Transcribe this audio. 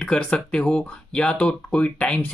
कर सकते हो, या तो कोई टाइम।